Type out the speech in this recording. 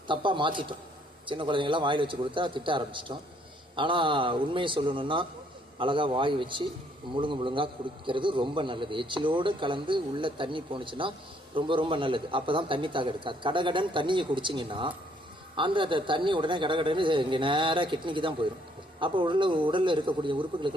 தப்பாக மாற்றிட்டோம். சின்ன குழந்தைங்களாம் வாயில் வச்சு கொடுத்தா திட்ட ஆரம்பிச்சிட்டோம். ஆனால் உண்மையை சொல்லணும்னா அழகாக வாய் வச்சு முழுங்கு முழுங்காக குடிக்கிறது ரொம்ப நல்லது. எச்சிலோடு கலந்து உள்ள தண்ணி போணுச்சுன்னா ரொம்ப ரொம்ப நல்லது. அப்போ தான் தண்ணி தாக எடுக்காது. கடகடன் தண்ணியை குடிச்சிங்கன்னா அந்த தண்ணி உடனே கடகடன்னு இங்கே நேராக கிட்னிக்கு தான் போயிடும். அப்போ உடலில் இருக்கக்கூடிய உறுப்புகளுக்கு.